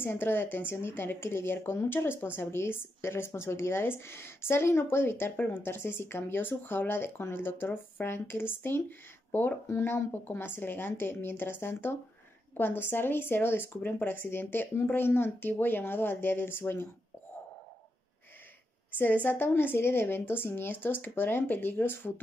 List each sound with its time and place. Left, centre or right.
0.0 s speech: left
18.9 s speech: left